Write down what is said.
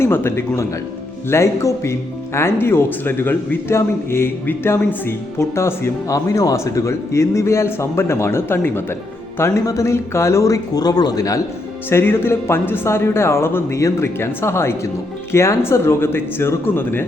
തണ്ണിമത്തന്റെ ഗുണങ്ങൾ: lycopene, anti ഓക്സിഡന്റുകൾ, vitamin A, vitamin C, potassium, amino ആസിഡുകൾ എന്നിവയാൽ സമ്പന്നമാണ് തണ്ണിമത്തൻ. തണ്ണിമത്തനിൽ കലോറി കുറവുള്ളതിനാൽ ശരീരത്തിലെ പഞ്ചസാരയുടെ അളവ് നിയന്ത്രിക്കാൻ സഹായിക്കുന്നു. ക്യാൻസർ രോഗത്തെ ചെറുക്കുന്നതിന്